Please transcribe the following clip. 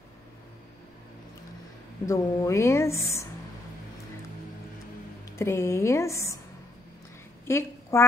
2, 3 e 4.